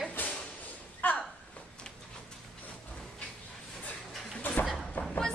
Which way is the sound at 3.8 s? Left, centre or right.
Left.